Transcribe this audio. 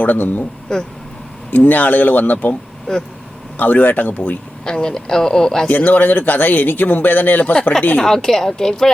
അവിടെ നിന്നു, ഇന്ന ആളുകൾ വന്നപ്പം അവരുമായിട്ടങ്ങ് പോയി അങ്ങനെ എന്ന് പറയുന്നൊരു കഥ എനിക്ക് മുമ്പേ തന്നെ ചിലപ്പോൾ സ്പ്രെഡ് ചെയ്യും. ഓക്കെ.